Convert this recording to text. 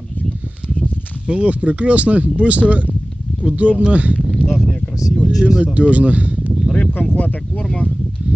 Улов прекрасный, быстро, удобно Дафния красиво, и чисто. Надежно. Рыбкам хватит корма.